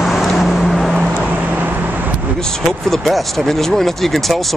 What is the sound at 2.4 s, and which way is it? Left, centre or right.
Speech, centre.